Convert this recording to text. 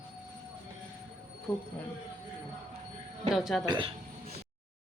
খুব কম। দাও, চা দাও।